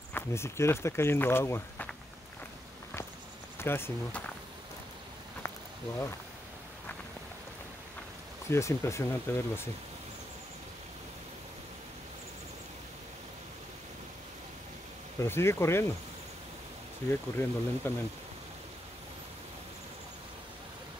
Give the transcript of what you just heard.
Ni siquiera está cayendo agua. Casi no. Wow. Sí, es impresionante verlo así. Pero sigue corriendo. Sigue corriendo lentamente.